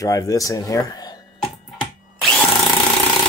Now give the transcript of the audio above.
Drive this in here.